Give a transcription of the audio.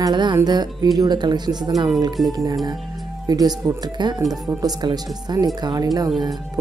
அதனால தான் அந்த வீடியோட கலெக்ஷன்ஸ் தான் நான் உங்களுக்கு இன்றைக்கி நான் வீடியோஸ் போட்டிருக்கேன். அந்த ஃபோட்டோஸ் கலெக்ஷன்ஸ் தான் இன்றைக்கி காலையில் அவங்க.